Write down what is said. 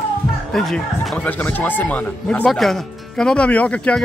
Entendi. Ficamos praticamente uma semana. Muito bacana. Canal da Minhoca quer.